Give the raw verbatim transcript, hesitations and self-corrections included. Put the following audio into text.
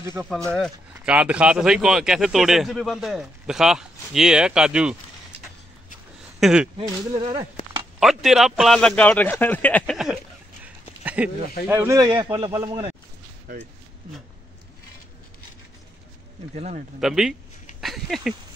का फल है। कहाँ दिखा तो सही, कौन कैसे तोड़े? सब्जी भी बनते हैं। दिखा, ये है काजू। नहीं, और तेरा पला लगा। तभी।